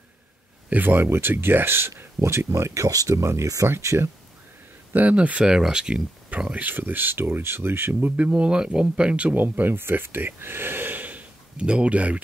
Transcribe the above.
If I were to guess what it might cost to manufacture, then a fair asking price for this storage solution would be more like £1 to £1.50. No doubt.